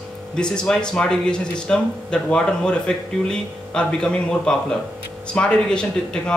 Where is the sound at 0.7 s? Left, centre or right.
Centre.